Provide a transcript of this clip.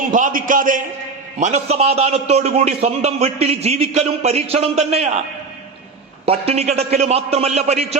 ബാധിക്കാതെ മനസ്സമാധാനത്തോടുകൂടി സ്വന്തം വീട്ടിൽ ജീവിക്കലും പരീക്ഷണം തന്നെയാ. പട്ടിണി കിടക്കല് മാത്രമല്ല പരീക്ഷണം.